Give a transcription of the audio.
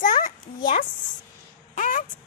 Yes. And